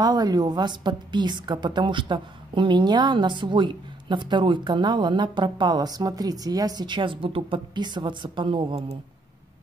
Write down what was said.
Ли у вас подписка, потому что у меня на второй канал она пропала. Смотрите, я сейчас буду подписываться по-новому.